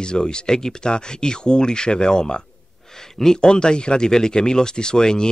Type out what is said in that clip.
Izveo iz Egipta i huliše veoma. Ni onda ih radi velike milosti svoje.